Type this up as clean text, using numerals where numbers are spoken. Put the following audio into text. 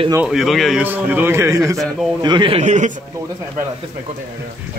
No, you don't get used. You don't get used. No, You don't get used. No, that's my umbrella. That's my goddamn umbrella.